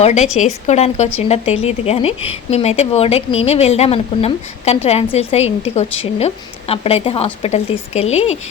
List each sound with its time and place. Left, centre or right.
0.0 s a woman's voice: left